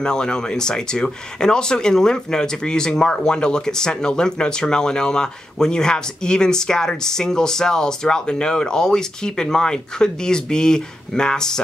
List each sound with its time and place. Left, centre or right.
0.0 s speech: centre